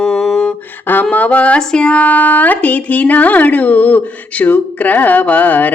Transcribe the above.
అమావాస్యా తిథి నాడు శుక్రవారము.